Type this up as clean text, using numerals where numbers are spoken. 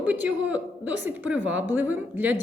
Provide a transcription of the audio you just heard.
Робить його досить привабливим для